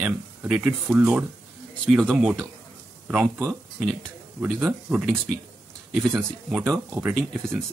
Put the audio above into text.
rated full load speed of the motor, round per minute. What is the rotating speed? Efficiency, motor operating efficiency.